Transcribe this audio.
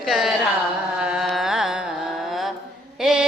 करा. हे.